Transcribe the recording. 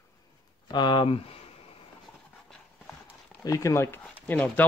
You can, like, you know,